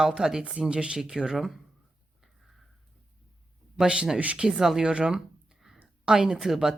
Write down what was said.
6 adet zincir çekiyorum. Başına 3 kez alıyorum. Aynı tığ.